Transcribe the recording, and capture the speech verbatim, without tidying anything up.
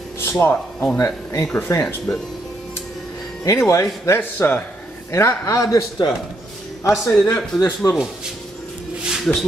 Slot on that Incra fence. But anyway, that's uh, and I, I just uh, I set it up for this little this.